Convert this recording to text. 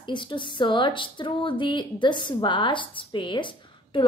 Is to search through this vast space to